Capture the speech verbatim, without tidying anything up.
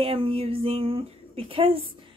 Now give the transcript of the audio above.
I am using, because